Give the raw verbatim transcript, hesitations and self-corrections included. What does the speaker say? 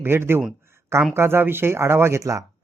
भेट देऊन कामकाजाविषयी आढावा घेतला.